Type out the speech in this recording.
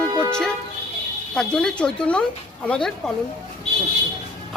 করছে, তার জন্যে চৈতন্য আমাদের পালন করছে।